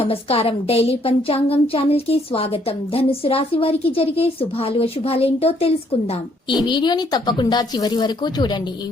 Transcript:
నమస్కారం. డైలీ పంచాంగం ఛానల్ కి స్వాగతం. ధనుసు రాశి వారికి జరిగే శుభాలు అశుభాలేంటో తెలుసుకుందాం. ఈ వీడియోని తప్పకుండా చివరి వరకు చూడండి. ఈ